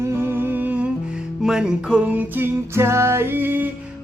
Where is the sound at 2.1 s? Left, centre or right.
Right.